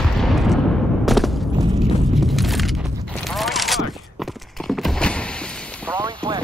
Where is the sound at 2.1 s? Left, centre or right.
Centre.